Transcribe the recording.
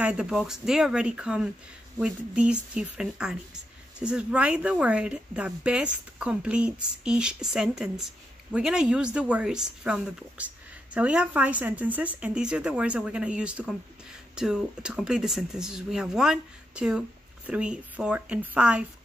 The box, they already come with these different addings. So it says, write the word that best completes each sentence. We're going to use the words from the books. So we have 5 sentences, and these are the words that we're going to use to complete the sentences. We have 1, 2, 3, 4, and 5.